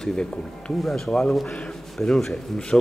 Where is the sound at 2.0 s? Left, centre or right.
Centre.